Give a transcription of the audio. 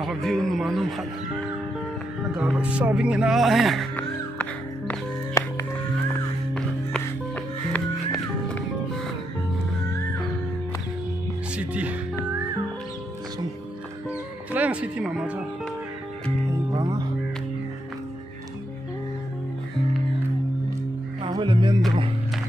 View numa num khat. Aga sa ving ina. City sung. Chulai ang city mama chu. Banga. Ahoi le main door.